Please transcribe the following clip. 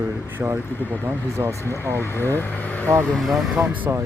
İşaretli dubadan hizasını aldı. Ardından tam sahaya.